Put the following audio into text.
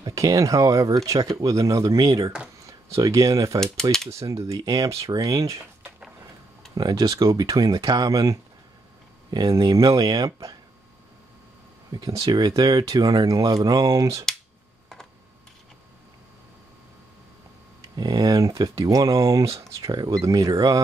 I can, however, check it with another meter. So again, if I place this into the amps range, and I just go between the common and the milliamp, we can see right there, 211 ohms and 51 ohms. Let's try it with the meter off.